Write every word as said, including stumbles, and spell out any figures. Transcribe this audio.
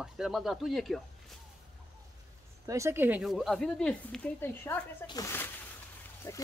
Espera madurar tudo aqui, ó. Então é isso aqui, gente. A vida de, de quem tem chácara é isso aqui. Isso aqui.